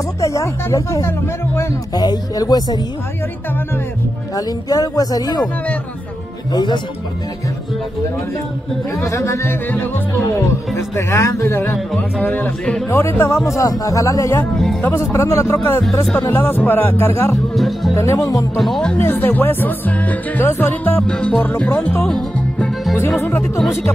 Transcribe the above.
Allá. Ahorita nos falta lo mero bueno. Ey, el hueserío. Ay, ahorita van a ver. A limpiar el hueserío. Van a ver, raza. Ahí ves. Estos andan bien a gusto festejando y la verdad, pero vas a ver ya la friega. No, ahorita vamos a jalarle allá. Estamos esperando la troca de 3 toneladas para cargar. Tenemos montonones de huesos. Entonces ahorita, por lo pronto, pusimos un ratito de música.